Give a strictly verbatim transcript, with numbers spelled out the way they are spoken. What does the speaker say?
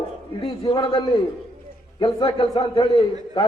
ಇಡೀ ಜೀವನದಲ್ಲಿ ಕೆಲಸ ಕೆಲಸ ಅಂತ ಹೇಳಿ.